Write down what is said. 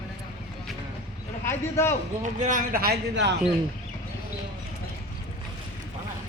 High দিয়ে দাও। গোবর আমি হাই দিয়ে দাও। হুম।